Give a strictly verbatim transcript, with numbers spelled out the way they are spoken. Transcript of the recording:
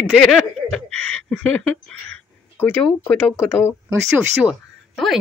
Кутю, куту, куту. Ну все, все. Давай.